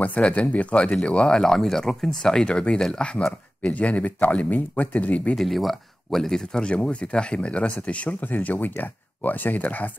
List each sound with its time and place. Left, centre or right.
0.0 s speech: left
1.0 s speech: centre
2.4 s speech: centre
4.0 s speech: left
5.3 s speech: centre
6.6 s speech: left